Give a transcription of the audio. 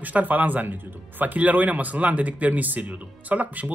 Falan zannediyordum. Fakirler oynamasın lan dediklerini hissediyordum. Salakmışım.